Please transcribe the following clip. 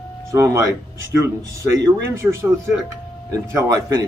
Some of my students say, your rims are so thick, until I finish.